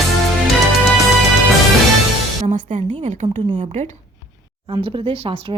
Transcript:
నమస్తే అండి, welcome to new update. Andhra Pradesh రాష్ట్ర.